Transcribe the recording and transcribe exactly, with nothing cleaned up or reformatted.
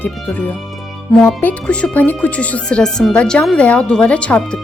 Gibi duruyor. Muhabbet kuşu panik uçuşu sırasında cam veya duvara çarptıktan